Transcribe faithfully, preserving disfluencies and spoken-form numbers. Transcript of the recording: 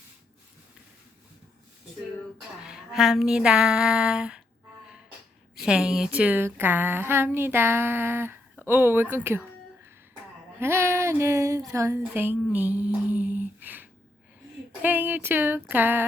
축하합니다. 생일 축하합니다. 오, 왜 끊겨? 사랑하는 선생님 생일 축하.